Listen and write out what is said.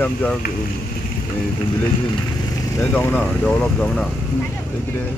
आमच्या विलेजीन हें जावना, डेवलप जावना. तें कितें.